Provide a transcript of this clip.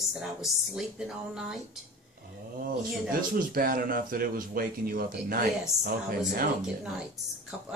That I was sleeping all night. Oh, so this was bad enough that it was waking you up at night. Yes, I was awake at nights.